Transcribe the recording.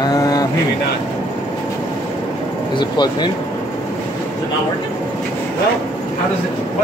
Maybe not. Is it plugged in? Is it not working? Well, how does it?